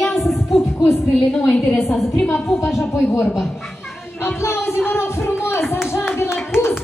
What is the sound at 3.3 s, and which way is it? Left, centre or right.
Cat, centre.